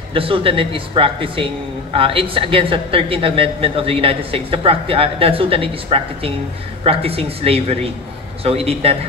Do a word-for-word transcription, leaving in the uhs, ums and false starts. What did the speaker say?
The Sultanate is practicing, uh, it's against the thirteenth Amendment of the United States. The, practi- uh, the Sultanate is practicing, practicing slavery. So it did not.